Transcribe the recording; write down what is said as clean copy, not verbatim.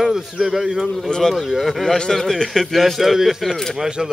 Size ben inanılmaz ya. Yaşları Yaşları değiştiriyorum maşallah.